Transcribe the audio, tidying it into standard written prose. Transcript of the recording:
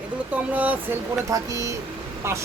এগুলো তো আমরা সেল করে থাকি।